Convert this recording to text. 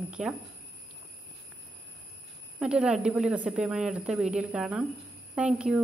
ശ്രമിക്കുക. മറ്റൊരു അടിപൊളി റെസിപ്പിയുമായി അടുത്ത വീഡിയോയിൽ കാണാം. Thank.